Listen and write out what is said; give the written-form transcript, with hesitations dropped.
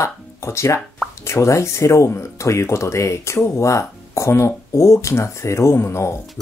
こちら、巨大セロームということで、今日はこの大きなセロームの